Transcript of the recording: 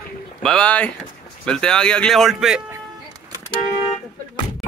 Bye bye, मिलते हैं आगे अगले हॉल्ट पे।